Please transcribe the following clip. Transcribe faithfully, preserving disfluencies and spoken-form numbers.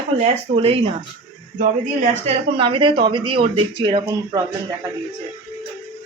এখন ল্যাস তোলেই না, যবে দিয়ে ল্যাসটা এরকম নামিয়ে থাকে তবে দিয়ে ওর দেখছি এরকম প্রবলেম দেখা দিয়েছে।